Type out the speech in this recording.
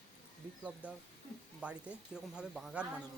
বিপ্লবদার বাড়িতে কীরকমভাবে বাগান বানানো।